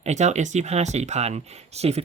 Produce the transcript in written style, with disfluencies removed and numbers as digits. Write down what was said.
ไอ้เจ้า S25 4000